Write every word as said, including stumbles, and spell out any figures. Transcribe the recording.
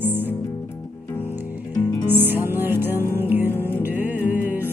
Sanırdım gündüz.